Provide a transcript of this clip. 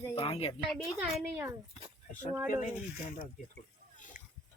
તો આંગે. બે જાય નહીં આવે. સત્ય નહીં, ઈ ધ્યાન રાખજે થોડું.